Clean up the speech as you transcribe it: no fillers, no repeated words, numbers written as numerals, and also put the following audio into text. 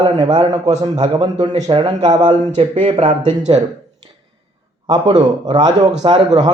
నివారణ కోసం భగవంతుణ్ణి శరణం కావాలని చెప్పి ప్రార్థించారు. అప్పుడు రాజు ఒకసారి గృహం.